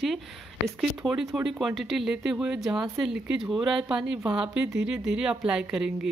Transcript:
इसकी थोड़ी थोड़ी क्वांटिटी लेते हुए जहाँ से लीकेज हो रहा है पानी वहाँ पे धीरे धीरे अप्लाई करेंगे।